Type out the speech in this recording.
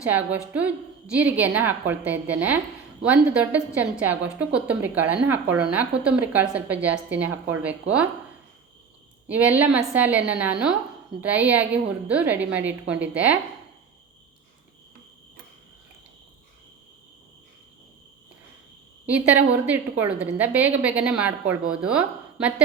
ಆಗುವಷ್ಟು ಜೀರಿಗೆಯನ್ನು ಹಾಕ್ಕೊಳ್ತಾ ಇದ್ದೇನೆ. ಒಂದು ದೊಡ್ಡ ಚಮಚ ಆಗುವಷ್ಟು ಕೊತ್ತಂಬರಿ ಕಾಳನ್ನು ಹಾಕ್ಕೊಳ್ಳೋಣ. ಕೊತ್ತಂಬರಿ ಕಾಳು ಸ್ವಲ್ಪ ಜಾಸ್ತಿನೇ ಹಾಕ್ಕೊಳ್ಬೇಕು. ಇವೆಲ್ಲ ಮಸಾಲೆಯನ್ನು ನಾನು ಡ್ರೈ ಆಗಿ ಹುರಿದು ರೆಡಿ ಮಾಡಿ ಇಟ್ಕೊಂಡಿದ್ದೆ. ಈ ಥರ ಹುರಿದು ಇಟ್ಕೊಳ್ಳೋದ್ರಿಂದ ಬೇಗ ಬೇಗನೆ ಮಾಡ್ಕೊಳ್ಬೋದು. ಮತ್ತು.